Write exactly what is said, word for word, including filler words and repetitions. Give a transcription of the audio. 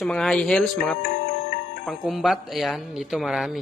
Mga high heels, mga pangkumbat, ayan, dito marami.